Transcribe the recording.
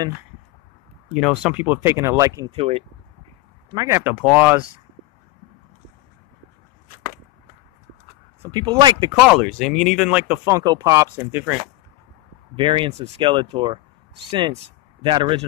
You know, some people have taken a liking to it. Am I gonna have to pause? Some people like the colors. I mean, even like the Funko Pops and different variants of Skeletor since that original.